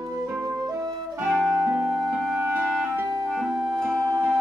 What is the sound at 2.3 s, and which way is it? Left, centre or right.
Clarinet, right.